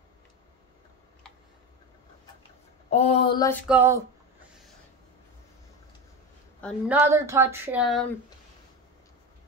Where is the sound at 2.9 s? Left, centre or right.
Left.